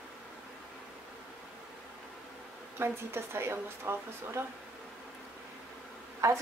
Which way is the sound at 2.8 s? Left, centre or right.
Right.